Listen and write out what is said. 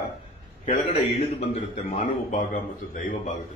ಕೆಳಗಡೆ ಇಳಿದು ಬಂದಿರುತ್ತೆ ಮಾನವ ಭಾಗ ಮತ್ತು ದೈವ ಭಾಗದಲ್ಲಿ.